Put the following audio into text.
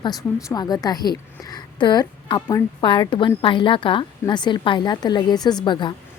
पासून स्वागत आहे. तर आपण पार्ट 1 पाहिला का? नसेल पाहिला तर लगेचच बघा.